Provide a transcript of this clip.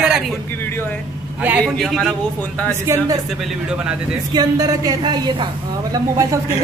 IPhone की video है। ये आईफोन की हमारा वो फोन था इसके अंदर इससे पहले वीडियो बनाते थे। इसके अंदर क्या था, ये था मतलब मोबाइल था उसके।